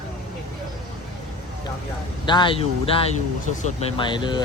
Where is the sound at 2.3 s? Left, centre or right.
Centre.